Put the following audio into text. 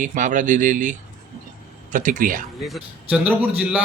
महाभारत दिलेली प्रतिक्रिया. चंद्रपूर जिल्हा.